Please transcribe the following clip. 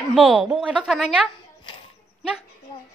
Mổ bụng anh bác Thuận anh nhá. Nhá.